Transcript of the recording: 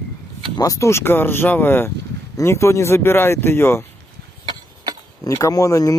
Мостушка ржавая, никто не забирает ее. Никому она не